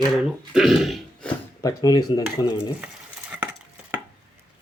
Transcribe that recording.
పచ్చిమిరపకాయలు వేసుకుని దంచుకుందామండి.